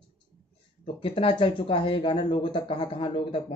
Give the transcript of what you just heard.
तो कितना चल चुका है ये गाना लोगों तक, कहाँ कहाँ लोगों तक?